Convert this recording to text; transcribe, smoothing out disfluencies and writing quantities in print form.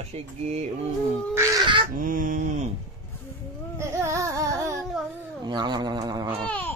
Sige.